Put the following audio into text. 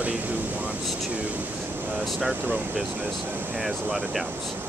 Who wants to start their own business and has a lot of doubts.